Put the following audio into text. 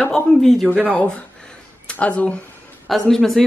Glaube auch ein Video, genau. Also nicht Mercedes.